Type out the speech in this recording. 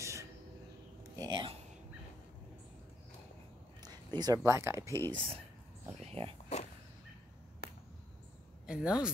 Yeah. These are black eyed peas over here. And those